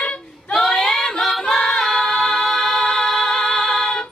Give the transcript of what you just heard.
Toye mama.